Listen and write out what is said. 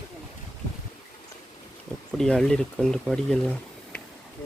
எப்படி அள்ளி இருக்குண்டு படியெல்லாம்.